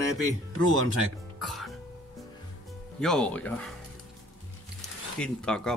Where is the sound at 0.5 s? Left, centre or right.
Right.